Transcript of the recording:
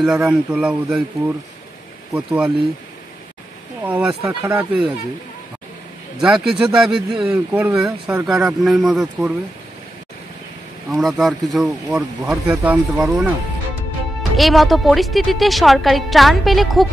রামটোলা, উদয়পুর, কোতোয়ালি অবস্থা খারাপই আছে। যা কিছু দাবি করবে সরকার আপনাই মদত করবে, আমরা তো আর কিছু ওর ঘর থেকে তো আনতে পারবো না। এই মতো পরিস্থিতিতে সরকারি ত্রাণ পেলে খুব